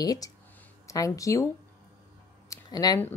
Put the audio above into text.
Thank you. And I'm